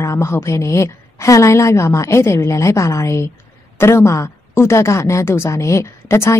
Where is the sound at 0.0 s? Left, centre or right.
Left.